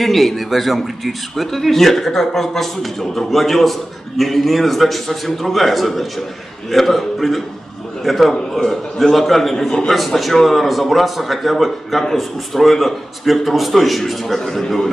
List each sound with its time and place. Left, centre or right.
0.0 s a man's voice: centre
9.8 s a man's voice: centre